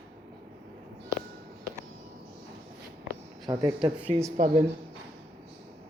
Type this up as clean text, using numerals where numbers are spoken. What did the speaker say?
সাথে একটা ফ্রিজ পাবেন।